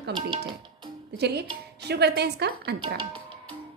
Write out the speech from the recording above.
Complete है। तो चलिए शुरू करते हैं इसका अंतरा।